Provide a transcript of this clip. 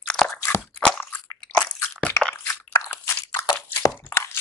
(no speech)